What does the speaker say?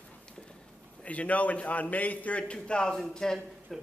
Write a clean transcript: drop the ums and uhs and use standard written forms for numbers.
As you know, on May 3rd, 2010, the